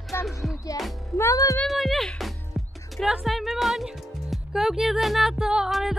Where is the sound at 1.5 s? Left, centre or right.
Centre.